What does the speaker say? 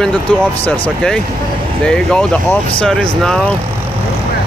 The two officers, okay? There you go. The officer is now.